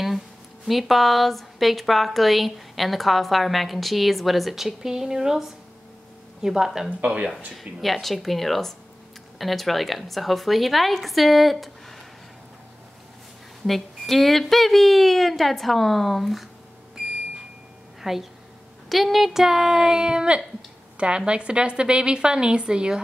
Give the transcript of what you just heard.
Meatballs, baked broccoli, and the cauliflower mac and cheese. What is it, chickpea noodles? You bought them. Oh yeah, chickpea noodles. Yeah, chickpea noodles. And it's really good. So hopefully he likes it. Naked baby, and Dad's home. Hi. Dinner time. Dad likes to dress the baby funny, so you